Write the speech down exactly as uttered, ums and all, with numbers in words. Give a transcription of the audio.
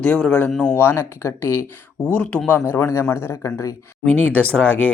ದೇವರುಗಳನ್ನು ವಾಹನಕ್ಕೆ ಕಟ್ಟಿ ಊರು ತುಂಬ ಮೆರವಣಿಗೆ ಮಾಡ್ತಾರೆ ಕಣ್ರಿ ಮಿನಿ ದಸರಾಗೆ.